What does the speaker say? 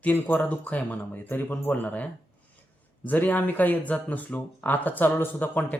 तीन कोरा दुःख आहे मनामध्ये, तरी पण बोलणार आहे हं. जरी आम्ही काही येत जात नसलो, आता चालवलं सुद्धा कॉन्टॅक्ट.